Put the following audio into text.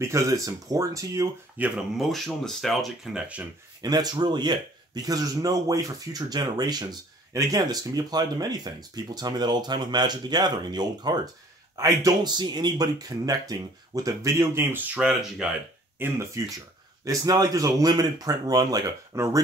Because it's important to you, you have an emotional, nostalgic connection, and that's really it. Because there's no way for future generations, and again, this can be applied to many things. People tell me that all the time with Magic the Gathering and the old cards. I don't see anybody connecting with a video game strategy guide in the future. It's not like there's a limited print run, like an original.